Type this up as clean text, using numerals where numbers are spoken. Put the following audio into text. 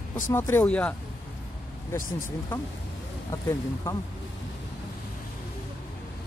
Посмотрел я гостиницу Виндхам, отель Виндхам.